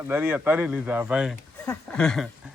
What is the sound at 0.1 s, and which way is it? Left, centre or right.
Speech, centre.